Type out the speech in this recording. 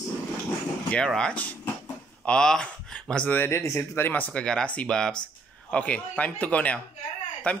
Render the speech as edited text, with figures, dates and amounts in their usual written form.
Garage? Oh, maksudnya dia di situ tadi masuk ke garasi, Babs. Oke, time to go now. Time.